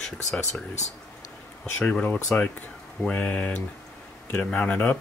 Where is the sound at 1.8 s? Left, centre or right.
Centre.